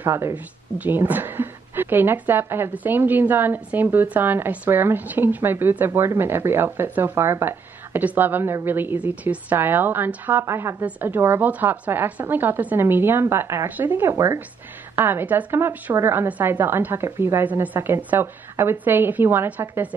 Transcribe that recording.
Father's jeans. Okay, next up, I have the same jeans on, same boots on. I swear I'm gonna change my boots. I've worn them in every outfit so far, but I just love them. They're really easy to style. On top, I have this adorable top. So I accidentally got this in a medium, but I actually think it works. It does come up shorter on the sides. I'll untuck it for you guys in a second. So I would say if you want to tuck this